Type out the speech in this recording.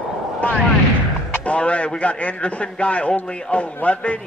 1. All right, we got Anderson Guy, only 11.